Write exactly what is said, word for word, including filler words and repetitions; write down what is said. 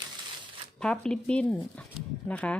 พับริบบิ้น นะคะ